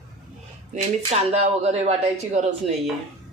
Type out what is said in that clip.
नेहमीच कांदा वगैरे वाटायची गरज नाही आहे.